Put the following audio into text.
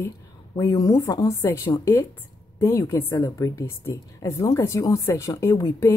When you move from on Section 8, then you can celebrate this day. As long as you on Section 8, we pay.